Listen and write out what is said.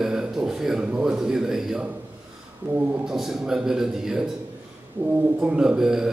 توفير المواد الغذائية والتنسيق مع البلديات، وقمنا.